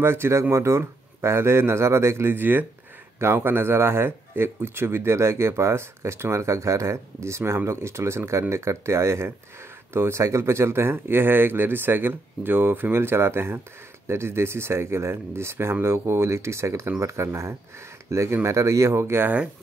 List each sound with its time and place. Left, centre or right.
0.0 s speech: right